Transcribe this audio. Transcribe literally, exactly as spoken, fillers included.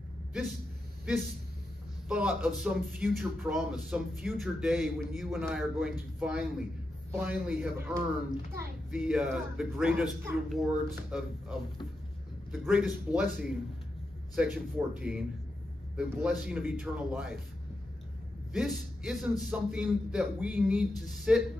This, this thought of some future promise, some future day when you and I are going to finally, finally have earned the, uh, the greatest rewards of, of the greatest blessing, section fourteen, the blessing of eternal life. This isn't something that we need to sit